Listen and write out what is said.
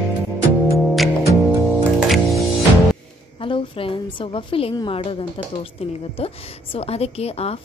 Hello friends, so waffle ಹೆಂಗೆ ಮಾಡೋದಂತ ತೋರಿಸ್ತೀನಿ ಇವತ್ತು. ಸೊ ಅದಕ್ಕೆ ಹಾಫ್